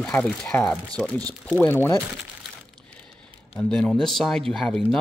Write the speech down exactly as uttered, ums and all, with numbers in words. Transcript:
You have a tab. So let me just pull in on it. And then on this side, you have another.